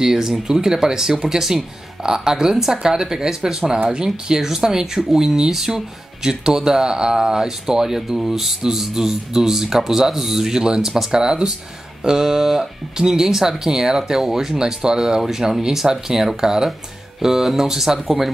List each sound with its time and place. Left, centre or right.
0.0 s speech: centre
11.1 s speech: centre